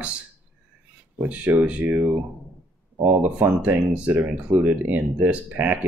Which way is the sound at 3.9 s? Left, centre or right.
Centre.